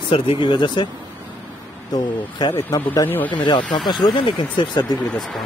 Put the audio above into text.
सर्दी की वजह से। तो खैर इतना बुढ़ा नहीं हुआ कि मेरे हाथ कांपना शुरू हो जाए, लेकिन सिर्फ सर्दी की वजह से।